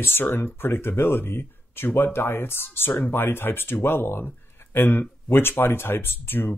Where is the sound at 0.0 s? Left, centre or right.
Left.